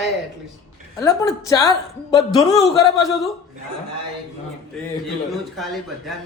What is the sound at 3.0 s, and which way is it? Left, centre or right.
Speech, centre.